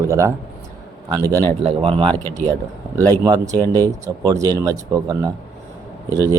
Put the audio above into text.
కదా, అందుకని అట్లాగా మన market yard. Like మాత్రం చేయండి, సపోర్ట్ చేయండి మర్చిపోకుండా. ఈరోజు.